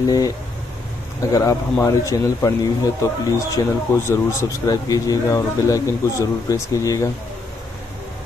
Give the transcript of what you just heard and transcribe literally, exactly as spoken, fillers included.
अगर आप हमारे चैनल पर न्यू है तो प्लीज़ चैनल को ज़रूर सब्सक्राइब कीजिएगा और बेल आइकन को ज़रूर प्रेस कीजिएगा।